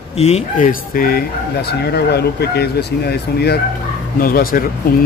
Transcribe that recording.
Y la señora Guadalupe, que es vecina de esta unidad, nos va a hacer un